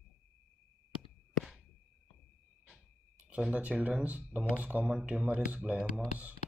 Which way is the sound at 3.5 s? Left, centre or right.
Right.